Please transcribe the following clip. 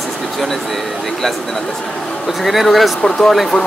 Inscripciones de clases de natación. Pues ingeniero, gracias por toda la información.